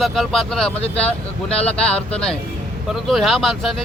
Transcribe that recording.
दखलपात्र म्हणजे त्या गुन्ह्याला काय अर्थ नाही, परंतु ह्या माणसाने.